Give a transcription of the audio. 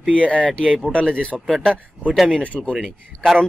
TI পোর্টালে যে সফটওয়্যারটা ওইটা আমি ইনস্টল করিনি, কারণ।